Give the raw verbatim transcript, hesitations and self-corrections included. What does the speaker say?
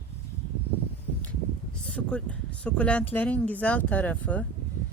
Sukulentlerin güzel tarafı.